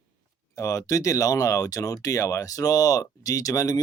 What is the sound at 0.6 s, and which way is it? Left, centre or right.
Speech, left.